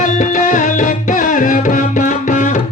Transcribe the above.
அலங்காரமாமா.